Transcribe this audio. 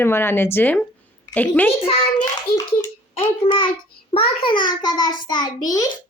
Var anneciğim? Ekmek. İki tane iki ekmek. Bakın arkadaşlar, bir.